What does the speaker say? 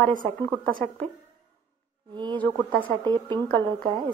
हमारे second kurta set पे। ये जो कुर्ता सेट है ये पिंक कलर का है।